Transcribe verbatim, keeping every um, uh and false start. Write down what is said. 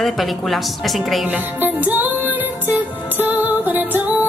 De películas. Es increíble.